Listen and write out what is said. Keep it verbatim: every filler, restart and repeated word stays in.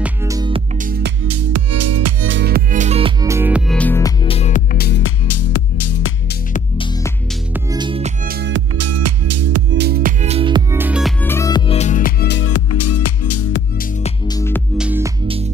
(no speech)